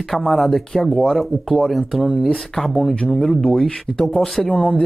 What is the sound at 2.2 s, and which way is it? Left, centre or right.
Speech, centre.